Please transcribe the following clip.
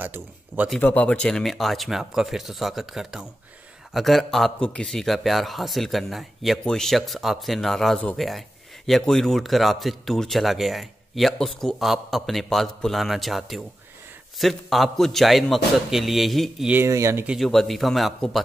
वजीफ़ा power channel में आज मैं आपका फिर से स्वागत करता हूं। अगर आपको किसी का प्यार हासिल करना है या कोई शख्स आपसे नाराज़ हो गया है या कोई रूठ कर आपसे दूर चला गया है या उसको आप अपने पास बुलाना चाहते हो, सिर्फ आपको जायज़ मकसद के लिए ही ये यानी कि जो वजीफ़ा मैं आपको।